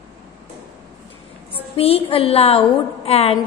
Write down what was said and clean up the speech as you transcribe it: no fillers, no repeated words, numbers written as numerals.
Speak aloud and